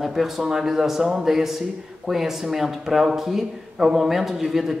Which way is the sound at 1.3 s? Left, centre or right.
Centre.